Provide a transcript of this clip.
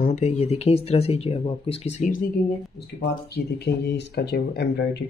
यहाँ पे ये देखें इस तरह से जो है वो आपको इसकी स्लीव्स दी गई हैं। उसके बाद ये देखें ये इसका जो एम्ब्रॉयडर्ड।